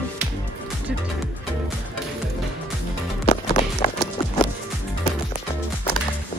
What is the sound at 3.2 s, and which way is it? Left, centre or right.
Music, centre.